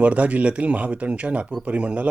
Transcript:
वर्धा जिल्ह्यातील महावितरणच्या नागपूर परिमंडलात.